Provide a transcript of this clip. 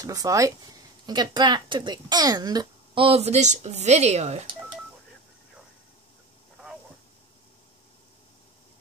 To the fight and get back to the end of this video.